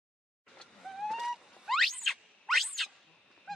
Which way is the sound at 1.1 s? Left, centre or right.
Centre.